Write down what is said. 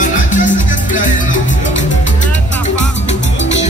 Financial Secretary anyị nọ.